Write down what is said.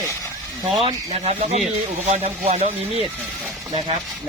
ช้อนนะครับ แล้วก็มีอุปกรณ์ทำครัวเนาะมีมีด นะครับ